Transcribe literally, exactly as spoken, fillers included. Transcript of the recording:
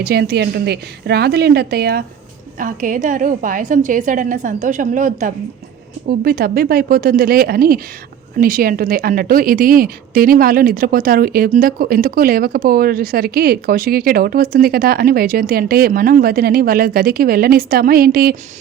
వైజయంతి అంటుంది. రాదులేండి అత్తయ్య, ఆ కేదారు పాయసం చేశాడన్న సంతోషంలో తబ్ ఉబ్బి తబ్బిబ్బైపోతుందిలే అని నిషి అంటుంది. అన్నట్టు ఇది తిని వాళ్ళు నిద్రపోతారు, ఎందుకు ఎందుకు లేవకపోయేసరికి కౌశికి డౌట్ వస్తుంది కదా అని వైజయంతి అంటే, మనం వదినని వాళ్ళ గదికి వెళ్ళనిస్తామా ఏంటి?